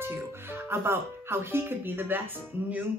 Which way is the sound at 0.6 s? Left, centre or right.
Right.